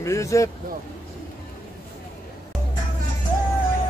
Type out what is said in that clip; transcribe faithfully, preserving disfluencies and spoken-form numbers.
Is it? No.